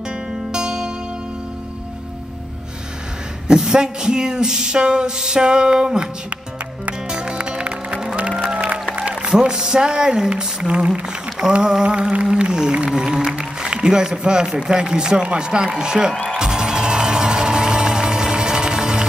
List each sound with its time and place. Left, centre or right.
0.5 s music: centre
3.4 s a sound: centre
7.1 s music: right
8.9 s speech: right
10.3 s a sound: right
12.9 s music: centre
13.3 s speech: right
16.3 s music: centre